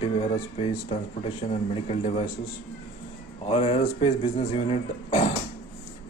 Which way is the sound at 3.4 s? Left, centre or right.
Left.